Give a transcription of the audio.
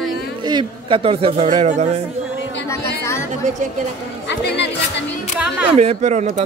Y 14 de febrero también. Hasta en Navidad también. También, pero no tanto.